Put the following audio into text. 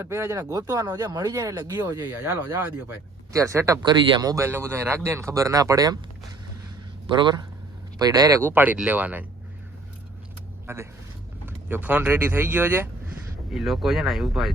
પહેરા છે ને ગોતવાનો છે, મળી જાય ને એટલે ગયો છે યાર. ચાલો જવા દો ભાઈ. અત્યારે સેટઅપ કરી જાય, મોબાઈલ ને બધું અહીં રાખ દે ને, ખબર ના પડે એમ, બરોબર? પછી ડાયરેક્ટ ઉપાડી જ લેવાના છે. જો ફોન રેડી થઈ ગયો છે, એ લોકો છે ને અહીં ઊભા છે.